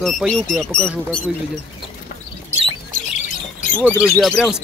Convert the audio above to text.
Поилку я покажу, как выглядит. Вот, друзья, прям с